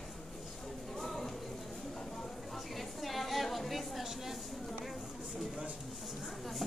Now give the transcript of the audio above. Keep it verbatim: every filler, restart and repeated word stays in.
Evo, dvesta šle.